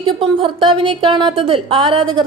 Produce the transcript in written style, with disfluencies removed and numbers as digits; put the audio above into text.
ക്കൊപ്പം ഭർത്താവിനെ കാണാത്തതിൽ ആരാധകർ.